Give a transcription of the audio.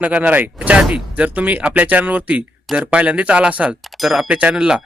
करणार आहे. त्याच्या आधी जर तुम्ही आपल्या चॅनलवरती जर पहिल्यांदाच आला असाल तर आपल्या चॅनलला.